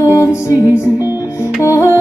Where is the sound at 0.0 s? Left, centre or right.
Left.